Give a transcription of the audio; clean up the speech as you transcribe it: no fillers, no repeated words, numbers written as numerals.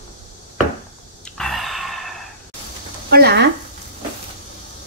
Hola.